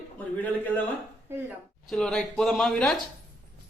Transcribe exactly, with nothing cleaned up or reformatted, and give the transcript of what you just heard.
మరి వీడియోలోకి వెళ్దామా? వెళ్దాం. చలో రైట్, పోదామా విరాజ్?